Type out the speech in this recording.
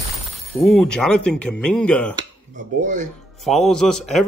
Ooh, Jonathan Kaminga. My boy. Follows us